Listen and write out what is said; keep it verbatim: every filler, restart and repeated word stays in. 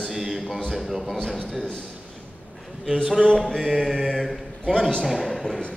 Si conoce, lo conocen ustedes. えーそれを、えー粉にしたものがこれです。